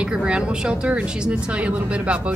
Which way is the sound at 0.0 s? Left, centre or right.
Centre.